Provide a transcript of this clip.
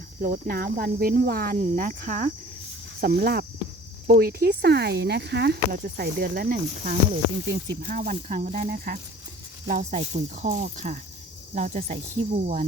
รดน้ำวันเว้นวันนะคะ สำหรับ ปุ๋ยที่ใส่นะคะ เราจะใส่เดือนละ1ครั้งหรือจริงๆ 15 วันครั้งก็ได้นะคะ เราใส่ปุ๋ยคอกค่ะ เราจะใส่ขี้วัว